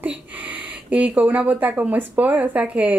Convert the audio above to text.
Y con una bota como sport, o sea que